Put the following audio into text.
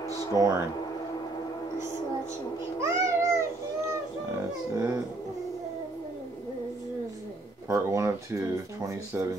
Scorn. That's it. Part 1 of 2, 27.